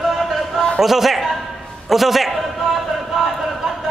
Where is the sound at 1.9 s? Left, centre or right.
Centre.